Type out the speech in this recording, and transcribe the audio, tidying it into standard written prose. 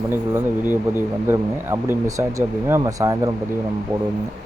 மணிக்குள்ளே வந்து வீடியோ பதிவு வந்துருங்க. அப்படி மிஸ் ஆச்சு அப்படின்னா நம்ம சாயந்தரம் பதிவு நம்ம போடுவோங்க.